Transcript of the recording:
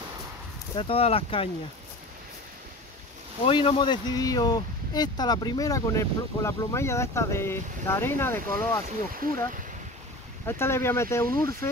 De todas las cañas. Hoy no hemos decidido esta, la primera, con la plumilla de esta de arena, de color así oscura. A esta le voy a meter un urfe.